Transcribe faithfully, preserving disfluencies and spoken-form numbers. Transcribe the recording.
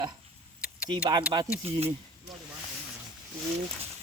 สี่บาทบาทที่สี่นี่ โอ้